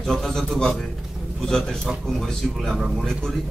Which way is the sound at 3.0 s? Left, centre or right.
Centre.